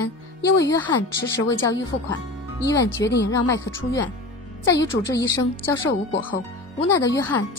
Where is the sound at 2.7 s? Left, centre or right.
Left.